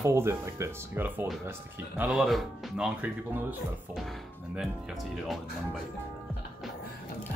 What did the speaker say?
Fold it like this. You gotta fold it, that's the key. Not a lot of non-Korean people know this, you gotta fold it. And then you have to eat it all in one bite.